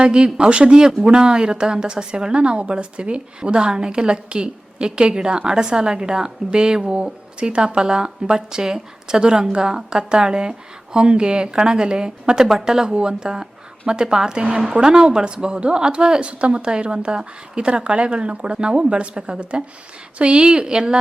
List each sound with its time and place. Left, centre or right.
0.0 s a woman's voice: right
12.9 s a woman's voice: right